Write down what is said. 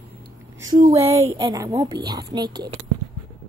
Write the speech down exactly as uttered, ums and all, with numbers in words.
Shoo away, and I won't be half naked.